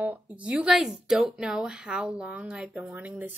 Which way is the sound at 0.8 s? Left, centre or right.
Centre.